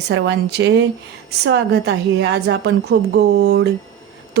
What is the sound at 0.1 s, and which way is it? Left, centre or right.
A woman's voice, right.